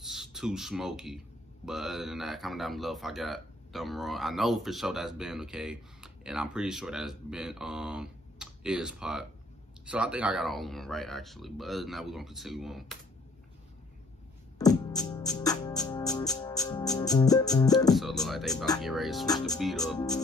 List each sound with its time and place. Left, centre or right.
0.0 s speech: centre
14.6 s music: centre
19.2 s speech: centre